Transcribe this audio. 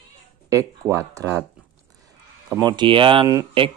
X kuadrat. Kemudian X